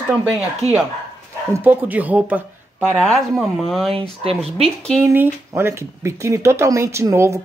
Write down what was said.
Também aqui, ó, um pouco de roupa para as mamães. Temos biquíni, olha aqui, biquíni totalmente novo.